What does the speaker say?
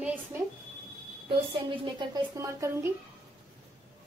मैं इसमें toast sandwich maker का इस्तेमाल करूंगी।